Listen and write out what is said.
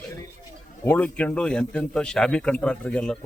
ಗೋಳುಕ್ಕೊಂಡು ಎಂತೆಂಥ ಶಾಬಿ ಕಾಂಟ್ರಾಕ್ಟ್ರಿಗೆಲ್ಲ.